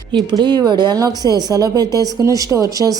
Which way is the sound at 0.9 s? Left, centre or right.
Right.